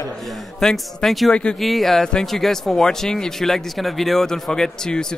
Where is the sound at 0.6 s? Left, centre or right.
Centre.